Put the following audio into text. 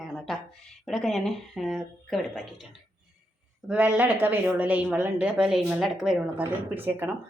കേട്ടോ. ഇവിടെയൊക്കെ ഞാൻ ഒക്കെ വെടുപ്പാക്കിയിട്ടുണ്ട്. അപ്പോൾ വെള്ളം ഇടയ്ക്ക് വരുള്ളൂ, ലൈൻ വെള്ളം ഉണ്ട്. അപ്പോൾ ലൈൻ വെള്ളം ഇടയ്ക്ക് വരുള്ളൂ. അപ്പോൾ അത് പിടിച്ചേക്കണം.